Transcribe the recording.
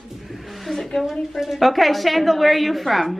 Does it go any further? Okay, Shangle, where are you from?